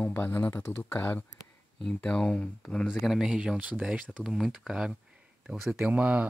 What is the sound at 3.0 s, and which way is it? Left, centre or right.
Speech, centre.